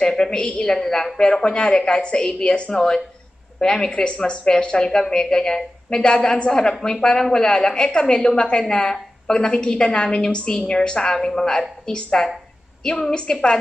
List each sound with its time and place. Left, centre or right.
0.2 s a woman's voice: centre
1.1 s a woman's voice: left
3.9 s a woman's voice: left
8.2 s speech: centre
8.5 s a woman's voice: left